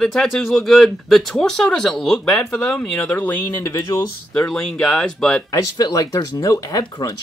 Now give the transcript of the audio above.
The tattoos look good. The torso doesn't look bad for them. You know, they're lean individuals. They're lean guys, but I just feel like there's no ab crunch.